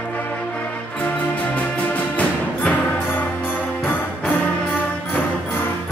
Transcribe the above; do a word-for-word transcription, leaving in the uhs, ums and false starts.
(no speech)